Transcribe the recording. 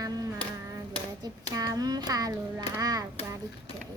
ำมาด้วยเจ็บช้ำฮาลุลากว่าดิเก